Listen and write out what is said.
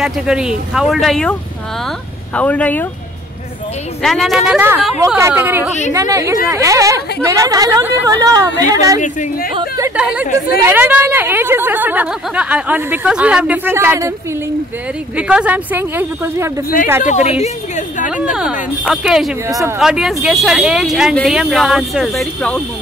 Category. How old are you? Huh? How old are you? ना ना ना ना ना, वो कैटेगरी ना ना, मेरा डायलॉग नहीं बोलो, मेरा डायलॉग, आपका डायलॉग तो मेरा dialogue. Age is just no, because we have different categories. I'm feeling very great. Because I'm saying age because we have different categories. Guess that in the comments. Okay, so audience guess her age and DM your answers. Very proud moment.